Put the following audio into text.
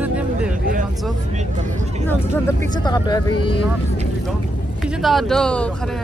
མཉམ་དེ་རེད་ང་ཚོ། ང་ཚོ་ད་ལྟ་པིག་ཅར་ལྟ་ག་འགྲོ་ཡ་རེད། པིག་ཅར་ལྟ་ག་འགྲོ་ག་རེ།